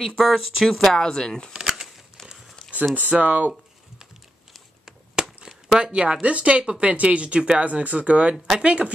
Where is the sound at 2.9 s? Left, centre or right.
Right.